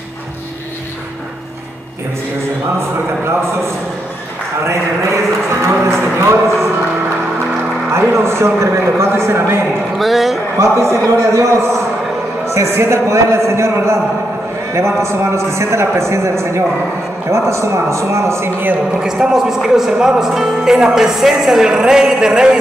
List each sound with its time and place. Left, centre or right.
4.6 s a man's voice: right
7.9 s a man's voice: right
9.9 s a man's voice: centre
10.6 s a man's voice: right
18.9 s speech: centre